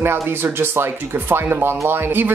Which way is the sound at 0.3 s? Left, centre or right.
Right.